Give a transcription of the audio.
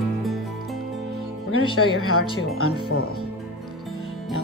We're going to show you how to unfurl. Now